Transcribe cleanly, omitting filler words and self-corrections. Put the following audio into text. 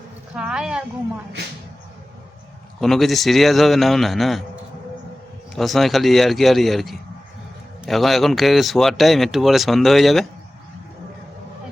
খায় আর ঘুমায়। কোনো কিছু সিরিয়াস হবে নাও না, না সবসময় খালি ইয়ার্কি আর ইয়ার্কি। এখন এখন খেয়ে শোয়ার টাইম, একটু পরে সন্ধ্যা হয়ে যাবে।